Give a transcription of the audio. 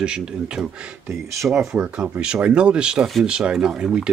Into the software company. So I know this stuff inside now, and we did.